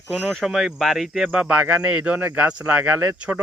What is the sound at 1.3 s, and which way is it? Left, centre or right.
Speech, centre.